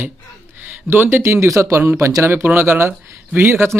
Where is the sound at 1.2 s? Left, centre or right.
Right.